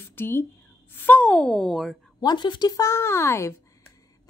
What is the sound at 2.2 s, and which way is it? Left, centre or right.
Speech, left.